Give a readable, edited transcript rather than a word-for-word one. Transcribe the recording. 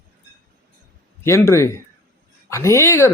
என்று அநேகர்.